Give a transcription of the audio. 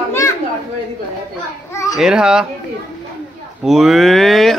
इरहा। ओए।